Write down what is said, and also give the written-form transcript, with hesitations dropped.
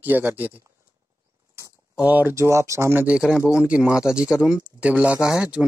किया करते थे। और जो आप सामने देख रहे हैं वो उनकी माता जी का रूम दिवला का है, जो।